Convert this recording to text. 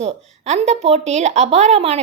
அந்த போட்டியில் அபாரமான.